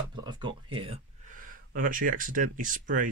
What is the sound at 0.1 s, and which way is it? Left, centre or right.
Speech, centre.